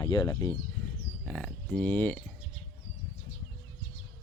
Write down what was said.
เยอะแหละพี่ ทีนี้